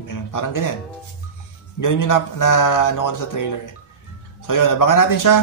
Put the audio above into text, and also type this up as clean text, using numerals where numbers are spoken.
Ganun, parang ganyan. Ganun yung na ano ko sa trailer eh. So yun, abangan natin siya.